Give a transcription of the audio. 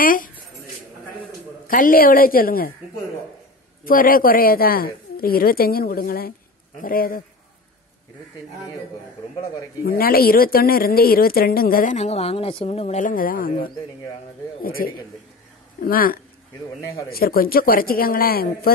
கல் எவ்வளோ சொல்லுங்க? 30 ரூபா குறையாதா? ஒரு 25ன்னு கொடுங்களேன், குறையாதோ? முன்னால் 21 இருந்து 22 இங்கே தான் நாங்கள் வாங்கினோம். சிமெண்ட் முடலும் இங்கே தான் வாங்கினோம். ஆமாம் சரி, கொஞ்சம் குறைச்சிக்கோங்களேன். 30.